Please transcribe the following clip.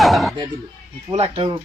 দিয়ে দিল। পোলা একটা।